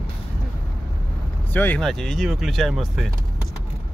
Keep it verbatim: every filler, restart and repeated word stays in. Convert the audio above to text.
Все, Игнатий, иди выключай мосты.